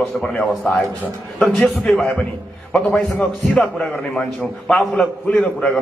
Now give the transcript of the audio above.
बस्नुपर्ने अवस्था आएको छ। तर जेसुकै भए पनि म तपाईँसँग सिधा कुरा गर्ने मान्छे हुँ। म आफूलाई खुलेर कुरा।